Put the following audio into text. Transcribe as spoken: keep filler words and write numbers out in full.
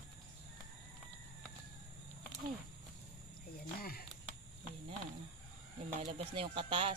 Ay. Ayan na. Ayan na. Lumalabas na yung katas.